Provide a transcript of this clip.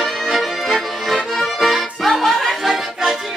Поворачивай.